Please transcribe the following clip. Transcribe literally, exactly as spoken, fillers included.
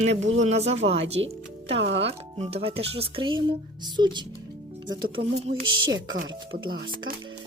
Не було на заваді. Так, ну давайте ж розкриємо суть за допомогою ще карт, будь ласка.